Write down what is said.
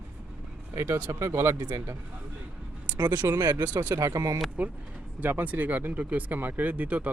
এটা হচ্ছে আপনার গলার ডিজাইনটা। আমাদের শোরুমের অ্যাড্রেসটা হচ্ছে Dhaka Mohammadpur, Japan city garden, Tokyo sky মার্কেটের দ্বিতীয় তলা।